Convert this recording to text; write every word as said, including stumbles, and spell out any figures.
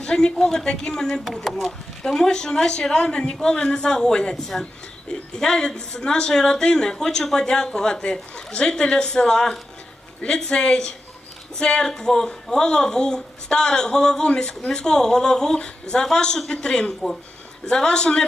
Вже ніколи такими не будемо, тому що наші рани ніколи не загояться. Я від нашої родини хочу подякувати жителів села, ліцей, церкву, голову, стар, голову, міськ- міського голову за вашу підтримку, за вашу.